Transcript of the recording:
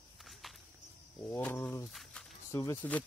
और सुबह सुबह।